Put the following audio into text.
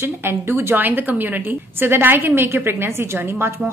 And do join the community so that I can make your pregnancy journey much more